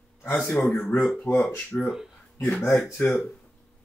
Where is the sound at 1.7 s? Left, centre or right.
Left.